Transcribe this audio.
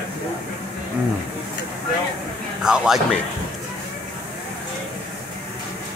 Out like me.